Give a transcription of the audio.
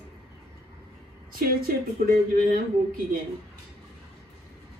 6-6 टुकड़े जो हैं वो किए हैं।